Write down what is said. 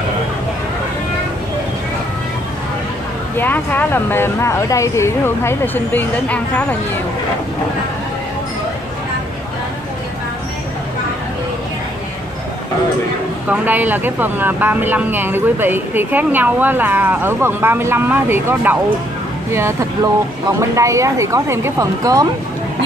Giá khá là mềm ha. Ở đây thì Hương thấy là sinh viên đến ăn khá là nhiều. Còn đây là cái phần 35.000 thì quý vị. Thì khác nhau là ở phần 35 thì có đậu, thịt luộc. Còn bên đây thì có thêm cái phần cốm.